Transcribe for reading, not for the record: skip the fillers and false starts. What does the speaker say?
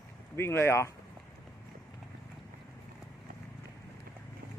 วิ่งเลยเหรอ?